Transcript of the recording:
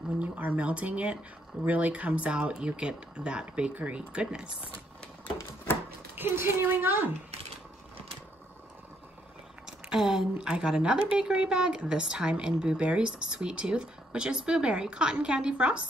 When you are melting it, really comes out. You get that bakery goodness. Continuing on. And I got another bakery bag, this time in Booberry's Sweet Tooth, which is Booberry Cotton Candy Frost.